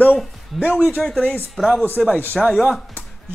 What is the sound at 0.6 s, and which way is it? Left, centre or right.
Speech, right.